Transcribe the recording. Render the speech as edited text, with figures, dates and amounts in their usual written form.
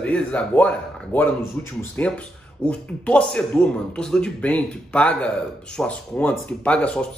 Vezes agora nos últimos tempos, o torcedor, mano, torcedor de bem, que paga suas contas, que paga suas